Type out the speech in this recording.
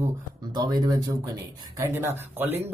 ଦବେଇ ଦେବେ ଚୁପ୍ କିନି, କାହିଁକି ନା କଳିଙ୍ଗ।